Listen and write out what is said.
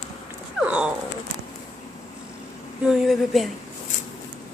Oh. Mommy, rub your belly.